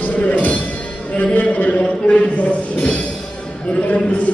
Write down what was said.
Sénégal est né avec la colonisation. Mais parmi.